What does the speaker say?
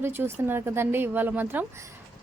చూస్తున్నారు కదండి, ఇవాళ మాత్రం.